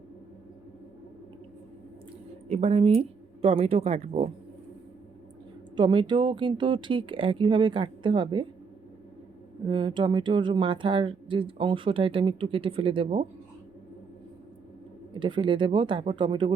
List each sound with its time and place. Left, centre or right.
2.5 s speech: right
5.7 s speech: centre
9.6 s speech: centre
15.1 s speech: centre